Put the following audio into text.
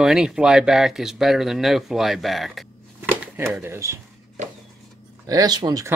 Any flyback is better than no flyback. Here it is. This one's